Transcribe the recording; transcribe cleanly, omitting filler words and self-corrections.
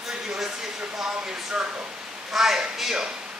Good heel. Let's see if she'll follow me in a circle. Kaya, heel.